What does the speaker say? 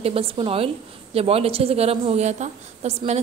Table spoon oil. जब oil अच्छे से गर्म हो गया था तब मैंने।